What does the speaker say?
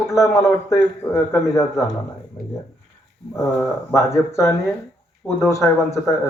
कुठला मला वाटतं कमी जास्त झाला नाही. म्हणजे भाजपचा आणि उद्धव साहेबांचं.